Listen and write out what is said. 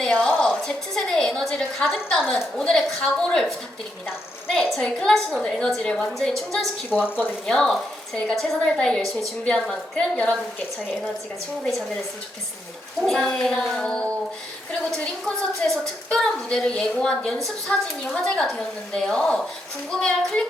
Z세대의 에너지를 가득 담은 오늘의 각오를 부탁드립니다. 네, 저희 클라씨는 오늘 에너지를 완전히 충전시키고 왔거든요. 저희가 최선을 다해 열심히 준비한 만큼 여러분께 저희 에너지가 충분히 전달됐으면 좋겠습니다. 감사합니다. 네, 그리고 드림 콘서트에서 특별한 무대를 예고한 연습 사진이 화제가 되었는데요. 궁금해할 클릭.